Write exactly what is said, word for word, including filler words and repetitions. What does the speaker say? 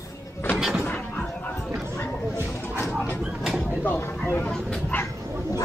Ito.